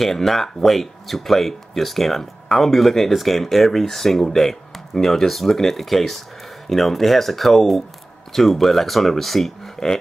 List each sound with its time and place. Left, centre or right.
0.0 s speech: centre
9.8 s speech: centre